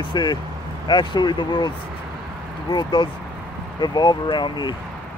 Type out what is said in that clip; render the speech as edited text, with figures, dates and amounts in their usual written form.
Say, actually the world does evolve around me.